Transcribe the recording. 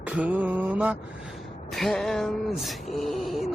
쿠마 텐진.